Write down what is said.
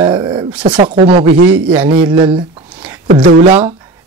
ستقوم به يعني الدولة.